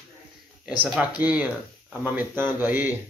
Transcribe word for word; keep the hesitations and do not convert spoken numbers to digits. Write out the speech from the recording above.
Essa vaquinha amamentando aí.